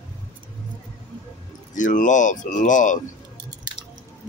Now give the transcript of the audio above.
He love, love.